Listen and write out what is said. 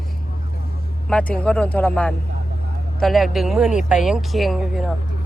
มาถึงก็โดนทรมาน ตอนแรกดึงมือนี่ไปยังเคียงอยู่พี่น้อง